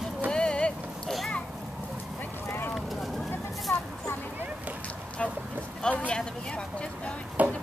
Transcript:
Good work. Wow. Oh yeah, there is a bag over there.